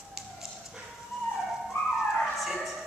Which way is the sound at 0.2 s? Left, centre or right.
Centre.